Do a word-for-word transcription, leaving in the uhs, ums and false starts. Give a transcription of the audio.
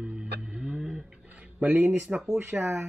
Mm-hmm. Malinis na po siya.